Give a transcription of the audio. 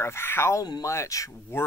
Of how much work.